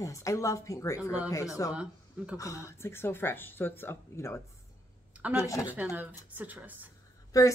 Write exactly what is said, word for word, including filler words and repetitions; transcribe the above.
This. I love pink grapefruit. I love Okay, so vanilla and coconut. Oh, it's like so fresh. So it's, uh, you know, it's pink I'm not a huge sugar. fan of citrus. Very.